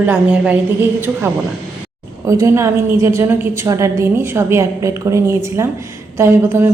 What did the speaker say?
আমি আর বাড়িতে গিয়ে কিছু খাবো না, ওই জন্য আমি নিজের জন্য কিচ্ছু অর্ডার দিইনি, সবই এক প্লেট করে নিয়েছিলাম। তো আমি প্রথমে